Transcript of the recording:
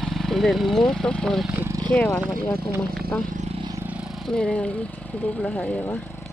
Del muto, porque qué barbaridad como está. Miren, Douglas ahí va.